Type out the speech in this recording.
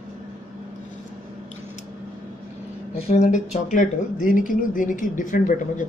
Actual ఏంటంటే chocolate దీనికి దీనికి డిఫరెంట్ పెట్టమని.